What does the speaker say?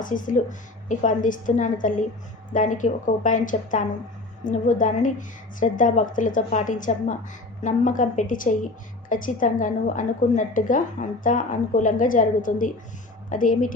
ఆశీస్సులు నీకు అందిస్తున్నాను తల్లి. దానికి ఒక ఉపాయం చెప్తాను. నువ్వు దానిని శ్రద్ధాభక్తులతో పాటించమ్మా. నమ్మకం పెట్టి చెయ్యి. ఖచ్చితంగా నువ్వు అనుకున్నట్టుగా అంతా అనుకూలంగా జరుగుతుంది. అదేమిటి?